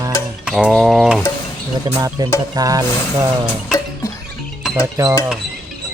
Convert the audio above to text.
อ๋อ แล้วก็จะมาเป็นประธานแล้วก็สจ.